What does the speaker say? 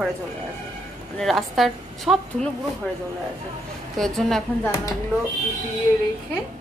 ঘরে চলে আসে, মানে রাস্তার সব ধুলো পুরো ঘরে চলে আসে। তো এর জন্য এখন জানলাগুলো দিয়ে রেখে।